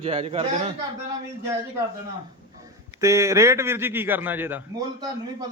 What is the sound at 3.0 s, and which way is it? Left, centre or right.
Speech, centre.